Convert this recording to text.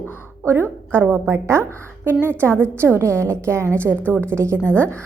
ഒരു കറുവപ്പട്ട, പിന്നെ ചതച്ച ഒരു ഏലക്കയാണ് ചേർത്ത് കൊടുത്തിരിക്കുന്നത്.